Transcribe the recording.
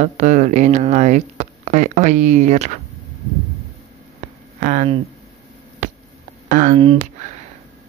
In like a year and.